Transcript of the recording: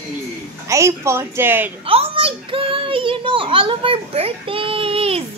April 3rd. Oh my god, you know all of our birthdays.